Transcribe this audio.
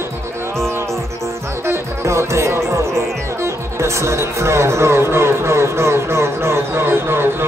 Don't think, just let it flow, flow, flow, flow, flow, flow, flow, flow, flow.